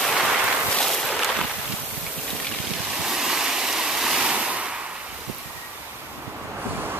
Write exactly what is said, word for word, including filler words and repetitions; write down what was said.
(no speech)